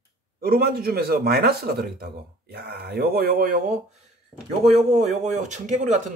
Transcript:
어루만져 주면서 마이너스가 들어있다고. 야, 요거 청개구리 같은.